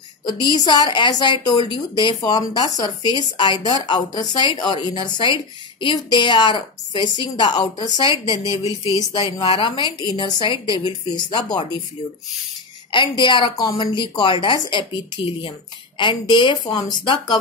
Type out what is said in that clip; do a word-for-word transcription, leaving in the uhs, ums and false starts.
So these are, as I told you, they form the surface either outer side or inner side. If they are facing the outer side, then they will face the environment. Inner side, they will face the body fluid. And they are commonly called as epithelium. And they forms the cover.